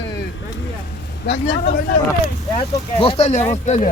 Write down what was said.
বস্তা লিয়া, বস্তা লিয়া।